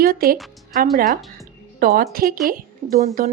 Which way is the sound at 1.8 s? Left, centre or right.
Right.